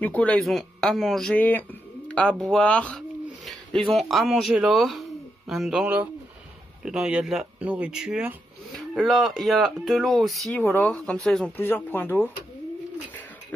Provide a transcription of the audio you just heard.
Du coup, là, ils ont à manger, à boire. Ils ont à manger là. Là-dedans, là. Dedans, il y a de la nourriture. Là, il y a de l'eau aussi, voilà. Comme ça, ils ont plusieurs points d'eau.